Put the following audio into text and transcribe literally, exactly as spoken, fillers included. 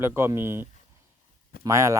แล้วก็มี ไม้อะไร